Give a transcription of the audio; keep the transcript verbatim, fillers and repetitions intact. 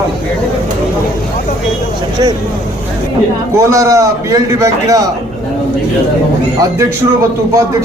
Kolar P L D ಬ್ಯಾಂಕಿನ ಅಧ್ಯಕ್ಷರು ಮತ್ತು ಉಪಾಧ್ಯಕ್ಷರು.